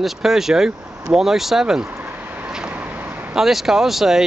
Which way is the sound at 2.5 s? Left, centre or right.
Centre.